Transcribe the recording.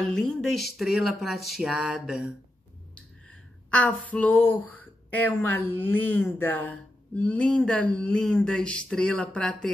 Linda estrela prateada. A flor é uma linda, linda, linda estrela prateada.